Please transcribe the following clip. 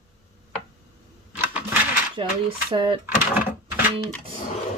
Jelly set paint.